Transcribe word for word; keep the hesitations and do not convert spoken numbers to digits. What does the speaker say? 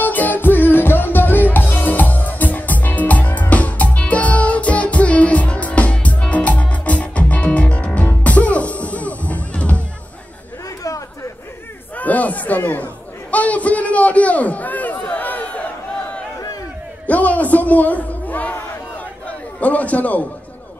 Get weary, Gangali. Don't get weary. Rasta Lord. How you feeling out there? You want some more? Well, watch out now.